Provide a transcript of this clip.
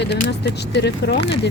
94 крони.